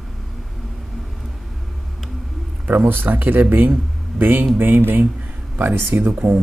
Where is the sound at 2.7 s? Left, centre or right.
Right.